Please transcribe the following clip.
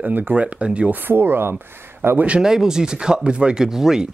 And the grip and your forearm, which enables you to cut with very good reach.